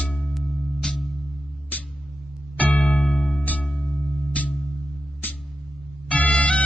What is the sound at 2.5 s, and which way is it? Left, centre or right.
Music, left.